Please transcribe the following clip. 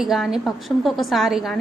కానీ పక్షంకి ఒకసారి కానీ.